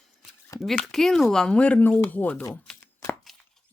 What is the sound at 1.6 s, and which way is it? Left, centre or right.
Speech, left.